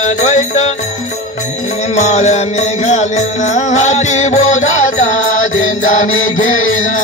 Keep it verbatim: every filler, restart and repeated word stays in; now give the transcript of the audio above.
द्वैत. माळ मी घालीन हाती बोधाचा झेंडा मी घेईन.